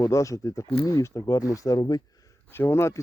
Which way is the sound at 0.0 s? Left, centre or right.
Left.